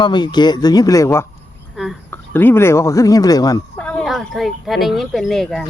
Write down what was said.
ว่าไม่เก๋จะยินเป็นเลขวะ อ่ะ จะยินเป็นเลขวะขอขึ้นยินเป็นเลขมัน เอาถ้าได้ยินเป็นเลขอ่ะ